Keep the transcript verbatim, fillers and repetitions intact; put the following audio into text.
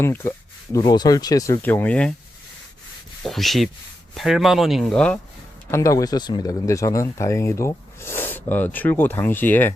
으로 설치했을 경우에 구십팔만 원인가 한다고 했었습니다. 근데 저는 다행히도 어, 출고 당시에.